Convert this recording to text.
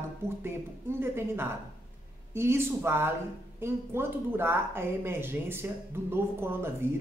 Por tempo indeterminado. E isso vale enquanto durar a emergência do novo coronavírus.